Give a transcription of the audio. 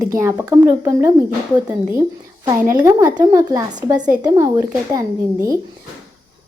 జ్ఞాపకం రూపంలో మిగిలిపోతుంది. ఫైనల్గా మాత్రం మాకు లాస్ట్ బస్ అయితే మా ఊరికైతే అందింది.